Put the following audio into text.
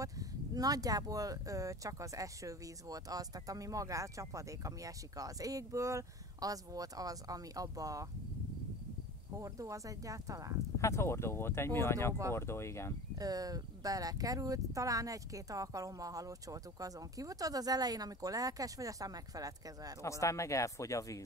Nagyjából csak az esővíz volt az, tehát ami magá a csapadék, ami esik az égből, az volt az, ami abba a hordó az egyáltalán? Hát hordó volt, egy műanyag hordó, igen. Belekerült, talán egy-két alkalommal halocsoltuk azon kívül. Tudod, az elején, amikor lelkes vagy, aztán megfeledkezel róla. Aztán meg elfogy a víz.